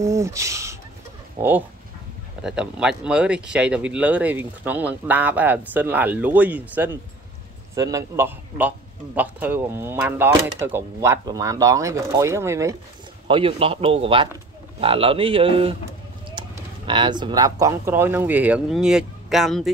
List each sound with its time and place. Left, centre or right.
0.0 s speech: centre
2.4 s a man's voice: centre